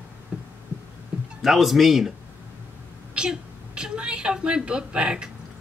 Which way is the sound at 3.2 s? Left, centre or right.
Centre.